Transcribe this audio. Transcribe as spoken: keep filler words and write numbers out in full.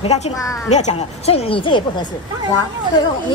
你看去没有讲了，所以你这个也不合适。当然，对，你。